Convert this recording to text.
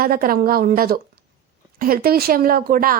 ఆహ్లాదకరంగా ఉండదు. హెల్త్ విషయంలో కూడా.